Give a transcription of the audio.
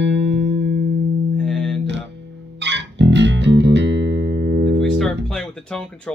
And if we start playing with the tone control.